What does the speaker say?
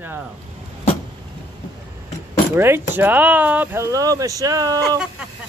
Now. Great job. Hello, Michelle.